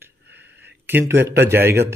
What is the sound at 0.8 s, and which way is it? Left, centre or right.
Speech, centre.